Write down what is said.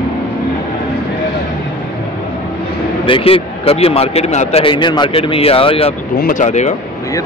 देखिए कब ये मार्केट में आता है, इंडियन मार्केट में ये आएगा तो धूम मचा देगा।